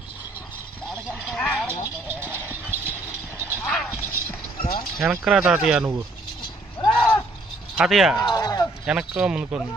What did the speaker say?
వెనక్కరా తాతయ్య, నువ్వు తాతయ్య వెనక్కు ముందుకు.